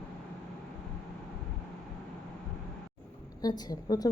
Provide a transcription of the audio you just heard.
আচ্ছা, প্রথমে।